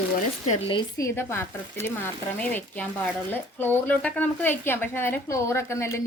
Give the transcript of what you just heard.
ഇതുപോലെ സ്റ്റെറിലൈസ് ചെയ്ത പാത്രത്തിൽ മാത്രമേ വെക്കാൻ പാടുള്ളൂ. ഫ്ലോറിലോട്ടൊക്കെ നമുക്ക് വെക്കാം, പക്ഷെ അന്നേരം ഫ്ലോറൊക്കെ നല്ല